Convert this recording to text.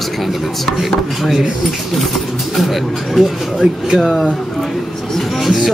Condiments, right? Right. But Well, like,